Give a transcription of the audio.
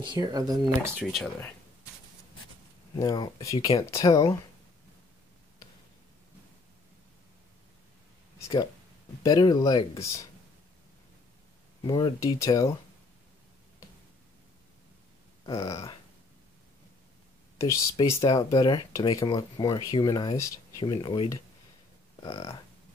Here are them next to each other. Now, if you can't tell, he's got better legs, more detail. They're spaced out better to make him look more humanized, humanoid.